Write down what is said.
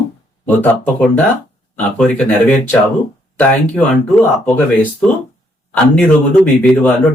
నువ్వు తప్పకుండా నా కోరిక నెరవేర్చావు, thank you అంటూ ఆ పొగ వేస్తూ అన్ని రూములు మీ బీరువాలో.